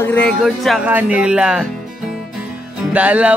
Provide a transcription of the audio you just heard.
Mag-record sa kanila. Dalawa.